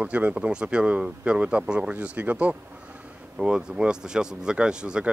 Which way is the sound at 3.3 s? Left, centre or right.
Centre.